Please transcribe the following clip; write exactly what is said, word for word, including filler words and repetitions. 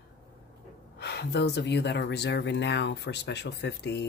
Those of you that are reserving now for Special fifty.